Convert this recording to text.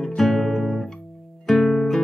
Do.